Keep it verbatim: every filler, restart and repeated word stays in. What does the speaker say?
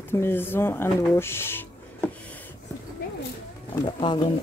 Maison and Wash. Ah bah, Argan.